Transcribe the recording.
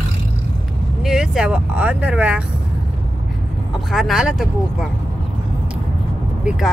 Nu zijn we onderweg om garnalen te kopen. Because